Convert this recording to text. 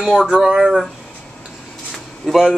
More dryer. We buy.